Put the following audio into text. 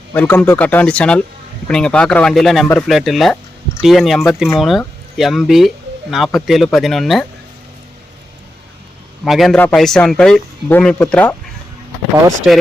Welcome to Kattavandi channel. இப்போ நீங்கள் பார்க்குற வண்டியில் நம்பர் பிளேட் இல்லை. TN 83 MB 4711, Mahindra 575 Bhoomiputra power steering.